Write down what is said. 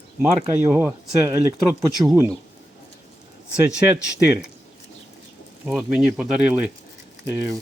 Марка його — це електрод по чугуну. СЧ4. От мені подарили.